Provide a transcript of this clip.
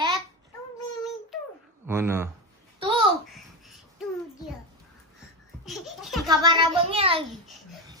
Mana? Tuh. Tuh dia. Di kamar abangnya lagi.